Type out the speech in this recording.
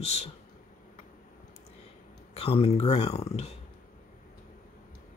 Common ground.